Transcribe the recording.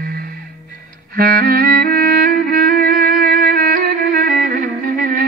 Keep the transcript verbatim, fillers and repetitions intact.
(no speech)